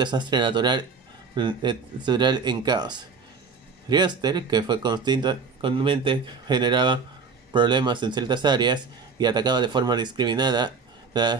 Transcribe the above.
Desastre natural en caos. Riester, que fue constantemente generaba problemas en ciertas áreas y atacaba de forma discriminada.